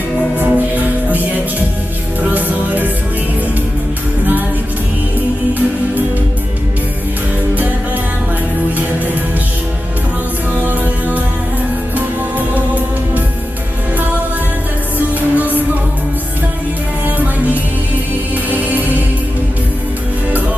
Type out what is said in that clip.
В якій прозорій зливі на вікні тебе малює теж прозоро й легко, але так сумно знов стає мені.